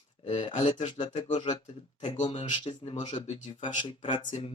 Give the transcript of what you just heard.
Ale też dlatego, że tego mężczyzny może być w waszej pracy.